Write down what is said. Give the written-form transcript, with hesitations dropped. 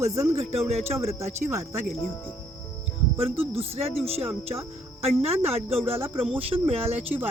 वजन घटवण्याच्या व्रताची वार्ता गेली होती. परंतु दुसऱ्या दिवशी आमच्या अण्णा नाडगौडाला प्रमोशन मिळाल्याची.